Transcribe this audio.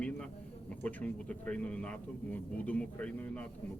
Ми хочемо бути країною НАТО, ми будемо країною НАТО. Ми